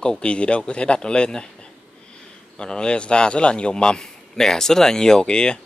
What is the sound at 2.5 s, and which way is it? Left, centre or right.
A man's voice, left.